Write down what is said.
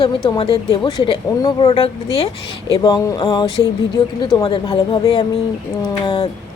আমি তোমাদের দেবো সেটা অন্য প্রোডাক্ট দিয়ে, এবং সেই ভিডিও কিন্তু তোমাদের ভালোভাবে আমি।